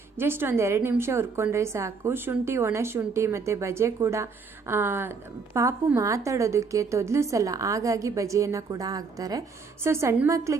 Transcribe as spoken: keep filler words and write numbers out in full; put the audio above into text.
Just ಒಂದು ಎರಡು ನಿಮಿಷ ಹುರ್ಕೊಂಡ್ರೆ ಸಾಕು. ಶುಂಠಿ, ಒಣ ಶುಂಠಿ ಮತ್ತು ಬಜೆ ಕೂಡ ಪಾಪು ಮಾತಾಡೋದಕ್ಕೆ ತೊದಲು ಸಲ, ಹಾಗಾಗಿ ಬಜೆಯನ್ನು ಕೂಡ ಹಾಕ್ತಾರೆ. ಸೊ ಸಣ್ಣ ಮಕ್ಳಿಗೆ.